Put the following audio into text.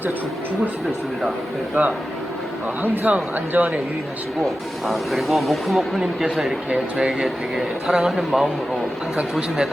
진짜 죽을 수도 있습니다. 그러니까 항상 안전에 유의하시고, 그리고 모쿠모쿠님께서 이렇게 저에게 되게 사랑하는 마음으로 항상 조심해.